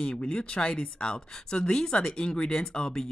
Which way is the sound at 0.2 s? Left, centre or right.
Left.